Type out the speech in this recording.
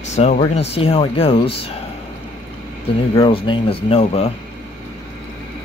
So we're going to see how it goes. The new girl's name is Nova.